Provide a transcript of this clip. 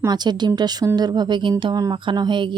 মাছের ডিমটা সুন্দরভাবে কিন্তু আমার মাখানো হয়ে গিয়ে।